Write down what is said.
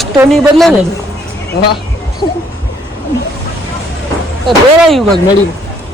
તો નહીં બદલે ને. વાહ, એ પહેરાયું કંઈક નડી.